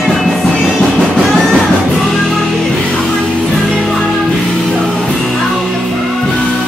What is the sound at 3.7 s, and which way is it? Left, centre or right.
Music, centre.